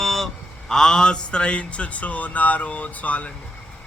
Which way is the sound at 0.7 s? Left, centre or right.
Centre.